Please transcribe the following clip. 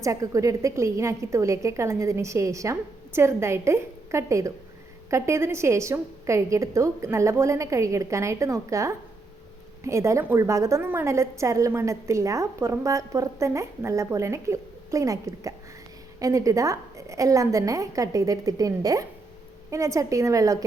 ചക്കക്കുരു എടുത്ത് ക്ലീനാക്കി തൊലിയൊക്കെ കളഞ്ഞതിന് ശേഷം ചെറുതായിട്ട് കട്ട് ചെയ്തു. കട്ട് ചെയ്തതിന് ശേഷം കഴുകിയെടുത്തു. നല്ലപോലെ തന്നെ കഴുകിയെടുക്കാനായിട്ട് നോക്കുക. ഏതായാലും ഉൾഭാഗത്തൊന്നും മണൽ ചരൽ മണത്തില്ല, പുറത്ത് തന്നെ നല്ലപോലെ തന്നെ ക്ലീനാക്കി എടുക്കുക. എന്നിട്ടിതാ എല്ലാം തന്നെ കട്ട് ചെയ്തെടുത്തിട്ടുണ്ട്. ഇനി ചട്ടിയിൽ നിന്ന് വെള്ളമൊക്കെ